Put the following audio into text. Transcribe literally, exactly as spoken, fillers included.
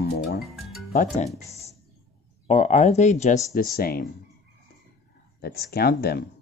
More buttons? Or are they just the same? Let's count them.